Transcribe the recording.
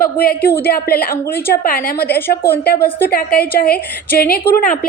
बघूया की उद्या आपल्याला आंघोळीच्या पाण्यामध्ये अशा कोणत्या वस्तू टाकायच्या आहे जेणेकरून आपल्या.